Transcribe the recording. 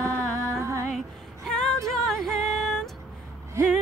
I held your hand.